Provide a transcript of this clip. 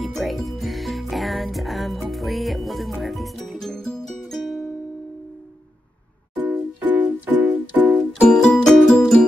Brave. And hopefully we'll do more of these in the future.